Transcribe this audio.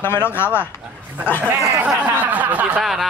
ทำไมต้องครับอ่ะ มือกีตาร์นะ